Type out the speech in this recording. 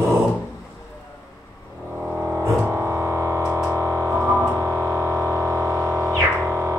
(no speech)